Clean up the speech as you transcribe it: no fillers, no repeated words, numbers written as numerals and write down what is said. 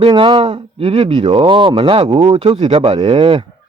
ပင်ကပြပြပြီးတော့မလကိုချုပ်စီတတ်ပါတယ်။